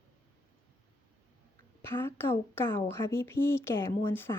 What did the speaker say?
พระเก่าๆค่ะพี่ๆแก่มวลสา